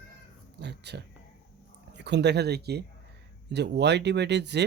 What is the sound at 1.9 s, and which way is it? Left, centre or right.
Speech, right.